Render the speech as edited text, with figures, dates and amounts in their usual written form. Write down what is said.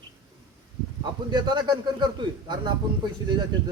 आपण देताना कणकण करतोय, कारण आपण पैसे लय जाते.